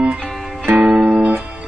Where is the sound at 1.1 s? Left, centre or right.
Right.